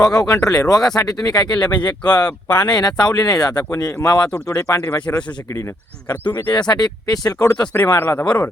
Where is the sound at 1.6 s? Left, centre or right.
Left.